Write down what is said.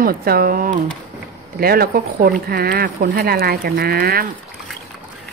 หมดซอง แล้วเราก็คนค่ะ คนให้ละลายกับน้ำ